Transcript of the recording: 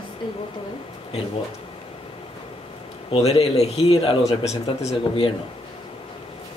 El voto, ¿eh? El voto. Poder elegir a los representantes del gobierno.